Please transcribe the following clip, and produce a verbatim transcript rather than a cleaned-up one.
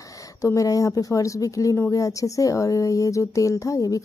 तो मेरा यहाँ पे फर्श भी क्लीन हो गया अच्छे से और ये जो तेल था ये भी।